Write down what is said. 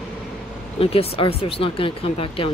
I guess Arthur's not going to come back down.